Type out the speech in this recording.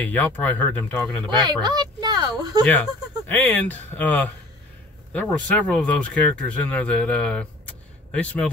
Y'all probably heard them talking in the background. Wait, what? No. Yeah. And there were several of those characters in there that they smelled.